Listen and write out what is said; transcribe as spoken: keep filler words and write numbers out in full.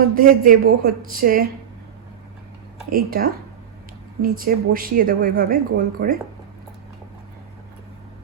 মধ্যে দেব হচ্ছে এইটা, নিচে বসিয়ে দেবো এভাবে গোল করে।